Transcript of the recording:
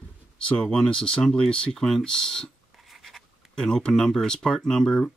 So one is assembly sequence, an open number is part number.